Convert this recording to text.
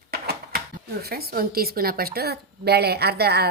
ನೋಡಿ friends, 1 tea spoon first ಬೇಳೆ ಅರ್ಧ.